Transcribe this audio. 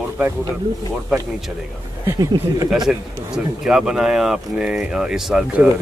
Four pack नहीं चलेगा। वैसे तो क्या बनाया आपने इस साल का?